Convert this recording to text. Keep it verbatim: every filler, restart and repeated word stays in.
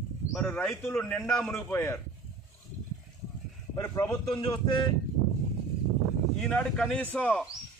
మరి రైతులు నిండా మునిగిపోయారు. మరి ప్రభుత్వం చూస్తే ఈనాడు కనీసం